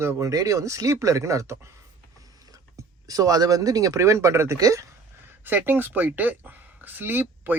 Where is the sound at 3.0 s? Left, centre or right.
Right.